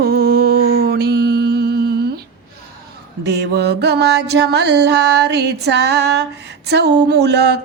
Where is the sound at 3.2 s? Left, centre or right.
Right.